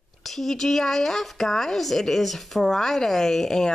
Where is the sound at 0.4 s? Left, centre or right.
Centre.